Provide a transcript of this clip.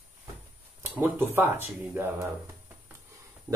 Molto facili da